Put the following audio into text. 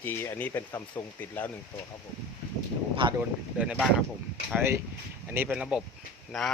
อันนี้เป็นซัมซุงติดแล้วหนึ่งตัวครับผมเดี๋ยวผมพาเดินในบ้านครับผมใช้อันนี้เป็นระบบน้ำ